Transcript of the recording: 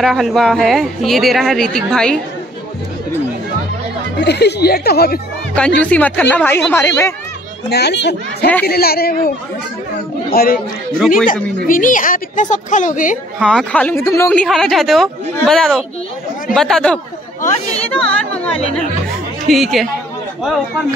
हलवा है, ये दे रहा है ऋतिक भाई। ये तो कंजूसी मत करना भाई हमारे में। सबके लिए ला रहे हैं वो। अरे विनी आप इतना सब खा लोगे? हाँ खा लूंगी, तुम लोग नहीं खाना चाहते हो? बता दो, बता दो। और चाहिए तो और मंगवा लेना। ठीक है।